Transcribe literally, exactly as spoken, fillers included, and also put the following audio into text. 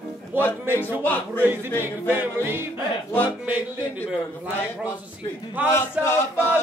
What makes a wop raise a big family? What makes Lindeberg fly across the sea? Pasta.